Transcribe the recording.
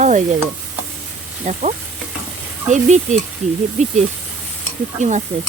হয়ে যাবে। দেখো, heavy tasty, heavy test শুটকি মাছের।